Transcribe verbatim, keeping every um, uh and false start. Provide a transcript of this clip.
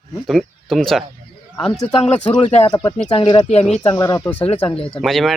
तुम तुमचा आमचं चांगलं सुरळीत आहे आता. पत्नी चांगली राहते, आम्ही चांगला राहतो, सगळे चांगले आहेत. माझे.